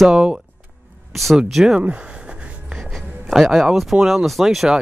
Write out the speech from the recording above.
So Jim, I was pulling out on the slingshot.